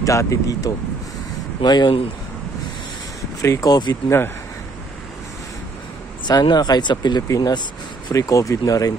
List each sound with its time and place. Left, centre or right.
0.0 s speech: left
1.6 s speech: left
3.3 s speech: left
3.6 s speech: left
6.2 s speech: left
7.2 s speech: left
8.1 s speech: left